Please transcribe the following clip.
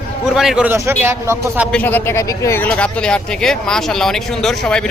কুরবানির গরু দর্শক 1,26,000 টাকায় বিক্রি হয়ে গেল গাবতলী হাট থেকে। মাশাআল্লাহ অনেক সুন্দর। সবাই।